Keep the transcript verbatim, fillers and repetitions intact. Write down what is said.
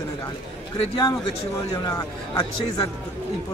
Generale. Crediamo che ci voglia una accesa importante.